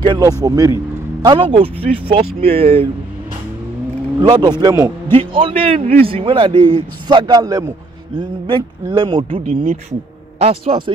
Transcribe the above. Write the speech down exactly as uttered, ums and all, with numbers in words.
Get love for Mary. I no go fit force me uh, Lord of Lemon. The only reason when I dey saga Lemon, make Lemon do the needful. As far as say.